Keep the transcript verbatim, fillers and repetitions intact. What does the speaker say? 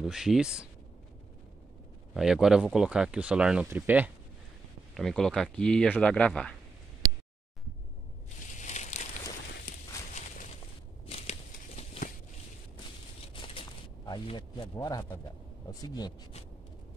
Do X. Aí agora eu vou colocar aqui o celular no tripé, pra mim colocar aqui e ajudar a gravar. Aí aqui agora, rapaziada, é o seguinte.